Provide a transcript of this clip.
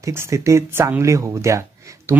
आर्थिक स्थिती चांगली होऊ द्या.